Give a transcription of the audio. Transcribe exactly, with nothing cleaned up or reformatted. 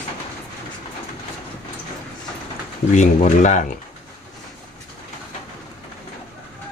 วิ่งบนล่าง